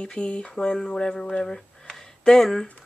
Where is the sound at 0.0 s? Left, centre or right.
Centre.